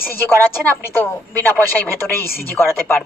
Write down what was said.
ECG করাচ্ছেন, আপনি তো বিনা পয়সায় ভেতরে ইসিজি করাতে পারবেন।